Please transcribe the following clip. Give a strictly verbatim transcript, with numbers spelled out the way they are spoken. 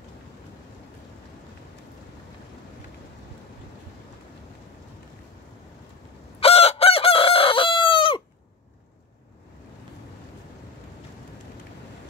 (no speech)